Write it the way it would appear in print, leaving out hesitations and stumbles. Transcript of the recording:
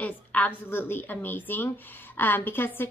Is absolutely amazing because